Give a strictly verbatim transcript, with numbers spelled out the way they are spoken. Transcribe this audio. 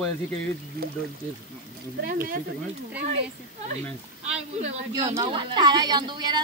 Puede decir que viví tres meses. Tres meses. Tres meses. Ay, muy Yo no aguantara, yo anduviera.